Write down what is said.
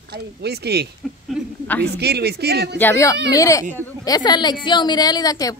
Whisky. Whisky, whisky. Ya vio, mire, esa lección, mire, Elida, que